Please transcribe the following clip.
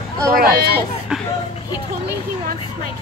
Oh my God, it's cold. He told me he wants my.